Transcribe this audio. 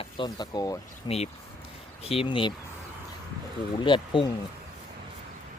ต้นตะโกหนีบ ครีมหนีบ โอ้โหเลือดพุ่ง